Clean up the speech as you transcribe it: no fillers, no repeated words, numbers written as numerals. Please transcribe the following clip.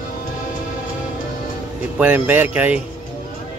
Y pueden ver que hay.